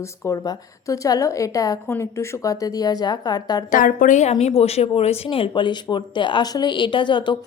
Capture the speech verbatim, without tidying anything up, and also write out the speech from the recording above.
করবা। তো চলো, এটা এখন একটু শুকাতে দেওয়া যাক। আর তার তারপরেই আমি বসে পড়েছি নেল পলিশ পরতে। আসলে এটা যত।